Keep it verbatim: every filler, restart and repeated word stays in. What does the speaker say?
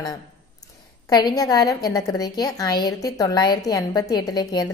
കഴിഞ്ഞ കാലം എന്ന കൃതിക്ക് ആയിരത്തി തൊള്ളായിരത്തി അൻപത്തി എട്ടിലെ കേന്ദ്ര.